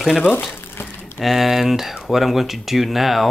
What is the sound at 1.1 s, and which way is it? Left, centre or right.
Speech, centre.